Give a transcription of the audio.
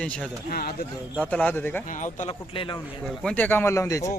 80,000. हा, आदत. दाताला आदत आहे का? हा, अवताला कुठल्याही लावून घ्या. बरं, कोणत्या कामाला लावून द्यायचं?